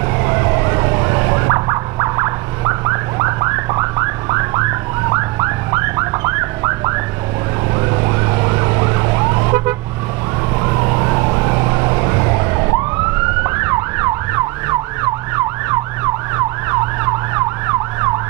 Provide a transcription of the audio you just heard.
(no speech)